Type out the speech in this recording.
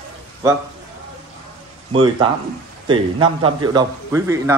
Vâng, 18 tỷ 500 triệu đồng. Quý vị nào.